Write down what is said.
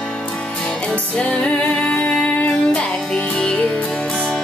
And turn back the years.